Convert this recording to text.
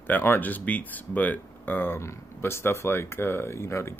that aren't just beats, but stuff like, you know, the